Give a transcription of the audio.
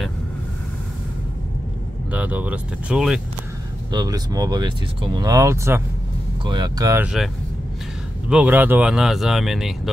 Da, dobro ste čuli. Dobili smo obavijest iz komunalca koja kaže: zbog radova na zamjeni.